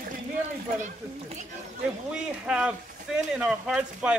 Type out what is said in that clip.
Did you hear me, brothers and sisters? If we have sin in our hearts by